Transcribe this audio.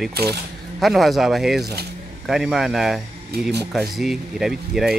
Ariko hano hazaba heza kandi Imana iri mu kazi.